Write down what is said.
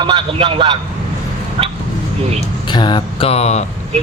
มากำลังว่าง ครับก็